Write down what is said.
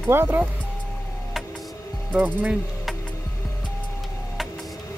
4 2000.